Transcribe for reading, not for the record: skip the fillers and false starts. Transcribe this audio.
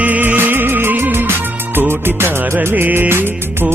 కోటి తారలే.